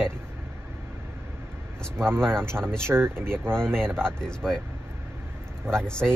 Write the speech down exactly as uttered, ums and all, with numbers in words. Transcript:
That's what I'm learning. I'm trying to mature and be a grown man about this. But what I can say